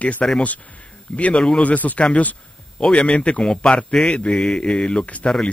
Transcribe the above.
Que estaremos viendo algunos de estos cambios, obviamente como parte de lo que está realizando.